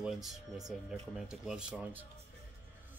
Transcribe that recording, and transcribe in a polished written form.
With Necromantic Love Songs.